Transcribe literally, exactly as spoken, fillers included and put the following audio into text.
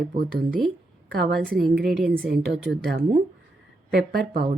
అయిపోతుంది. కావాల్సిన ఇంగ్రీడియంట్స్ ఏంటో చూద్దాము. Pepper powder.